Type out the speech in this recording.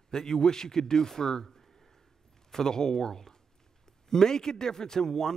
that you wish you could do for the whole world. Make a difference in one